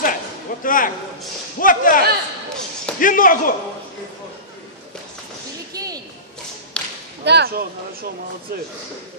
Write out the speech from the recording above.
Вот так. Вот так. И ногу. Перекинь. Да. Хорошо, хорошо, молодцы.